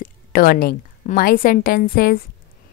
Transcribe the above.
Turning. My sentences.